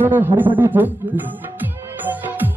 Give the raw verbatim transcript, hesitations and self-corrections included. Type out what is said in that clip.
হাড়ি ফাটিয়েছে।